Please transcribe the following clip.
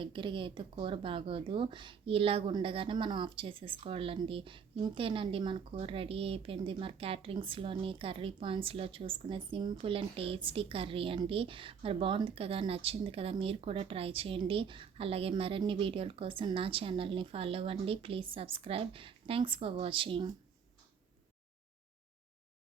దగ్గరగా అయితే కూర బాగోదు. ఇలాగ ఉండగానే మనం ఆఫ్ చేసేసుకోవాలండి. ఇంతేనండి, మన కూర రెడీ అయిపోయింది. మరి క్యాటరింగ్స్లోని కర్రీ పాయింట్స్లో చూసుకునే simple and tasty curry అండి. మరి బాగుంది కదా, నచ్చింది కదా, మీరు కూడా ట్రై చేయండి. అలాగే మరిన్ని వీడియోల కోసం నా ఛానల్ని ఫాలో అవ్వండి. Please subscribe. Thanks for watching.